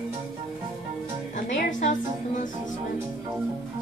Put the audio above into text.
A mayor's house is the most expensive.